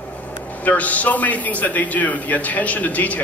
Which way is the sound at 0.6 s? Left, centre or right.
Left.